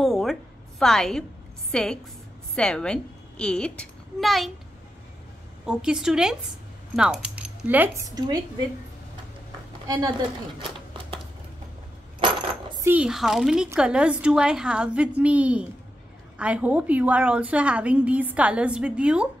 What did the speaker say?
4, 5, 6, 7, 8, 9. Okay students, now let's do it with another thing. See how many colors do I have with me? I hope you are also having these colors with you.